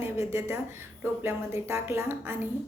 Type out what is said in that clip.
नैवेद्य त्या टोपल्यामध्ये टाकला आणि.